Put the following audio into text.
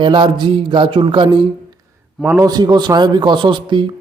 Allergy, গা চুলকানি, মানসিক ও স্নায়বিক অস্বস্তি।